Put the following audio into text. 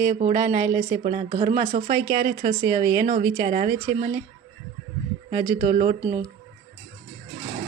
ભોળા નાઈ લેશે, પણ આ ઘરમાં સફાઈ ક્યારે થશે હવે એનો વિચાર આવે છે મને. હજુ તો લોટનું.